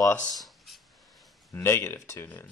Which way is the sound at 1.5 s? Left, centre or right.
Left.